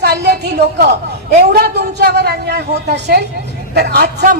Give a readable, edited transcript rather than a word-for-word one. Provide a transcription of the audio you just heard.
चाललेत ही लोक, एवढा तुमच्यावर अन्याय होत असेल तर आजचा.